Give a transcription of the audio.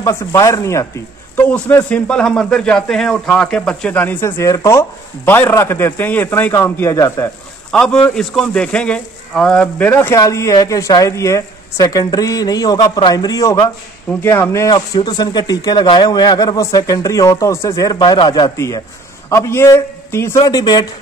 बस बाहर नहीं आती। तो उसमें सिंपल हम अंदर जाते हैं, उठा के बच्चेदानी से जेर को बाहर रख देते हैं, ये इतना ही काम किया जाता है। अब इसको हम देखेंगे। मेरा ख्याल ये है कि शायद ये सेकेंडरी नहीं होगा, प्राइमरी होगा, क्योंकि हमने ऑक्सीटोसिन के टीके लगाए हुए हैं। अगर वो सेकेंडरी हो तो उससे जेर बाहर आ जाती है। अब ये तीसरा डिबेट।